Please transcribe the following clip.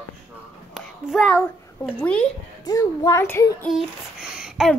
Well, we just want to eat and.